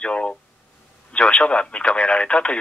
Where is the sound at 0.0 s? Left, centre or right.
Left.